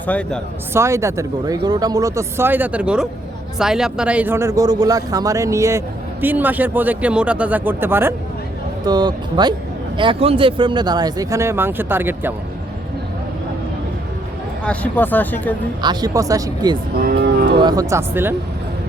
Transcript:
6 দাঁত। 6 দাঁতের গরু। এই গরুটা মূলত 6 দাঁতের গরু। চাইলে আপনারা এই ধরনের গরুগুলা খামারে নিয়ে 3 মাসের প্রজেক্টে মোটা তাজা করতে পারেন। তো ভাই, এখন যে ফ্রেমটা দাঁড়াইছে এখানে মাংসের টার্গেট কেমন? 80-85 কেজি। 80-85 কেজি। তো এখন চাচ্ছিলেন?